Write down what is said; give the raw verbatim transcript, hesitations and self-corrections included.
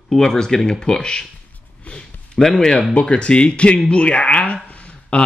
Whoever's getting a push. Then we have Booker T, King Booker.